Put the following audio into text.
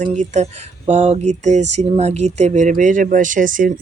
ಸಂಗೀತ, ಭಾವಗೀತೆ, ಸಿನಿಮಾ ಗೀತೆ, ಬೇರೆ ಬೇರೆ ಭಾಷೆಯ.